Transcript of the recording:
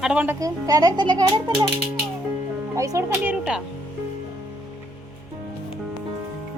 അവിടെ കൊണ്ടക്ക് കേടരുത്തല്ലേ, കേടരുത്തല്ലേ, പൈസ കൊടുക്കേണ്ടി വരൂട്ടാ.